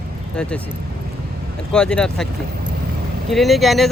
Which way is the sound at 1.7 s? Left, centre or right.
Centre.